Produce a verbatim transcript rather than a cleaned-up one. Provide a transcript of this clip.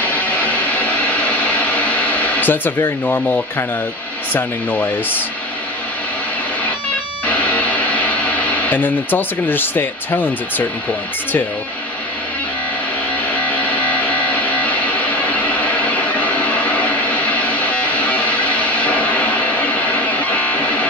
So that's a very normal kind of sounding noise. And then it's also gonna just stay at tones at certain points too.